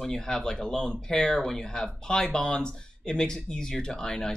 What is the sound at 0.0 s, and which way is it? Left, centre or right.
Speech, centre.